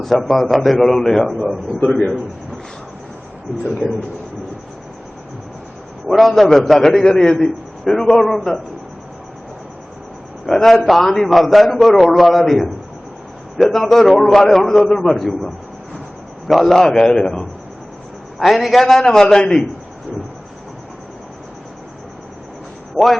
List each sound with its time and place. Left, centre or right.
0.1 s a man's voice: centre
3.7 s a man's voice: centre
6.1 s a man's voice: centre
10.4 s a man's voice: centre
13.7 s a man's voice: centre
16.5 s a man's voice: centre
23.0 s a man's voice: centre